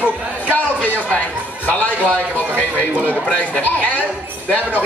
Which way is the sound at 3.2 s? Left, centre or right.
Centre.